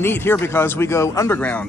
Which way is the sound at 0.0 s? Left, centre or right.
Centre.